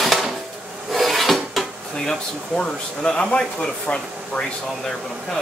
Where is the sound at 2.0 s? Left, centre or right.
Centre.